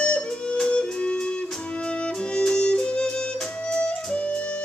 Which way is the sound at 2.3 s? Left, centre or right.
Centre.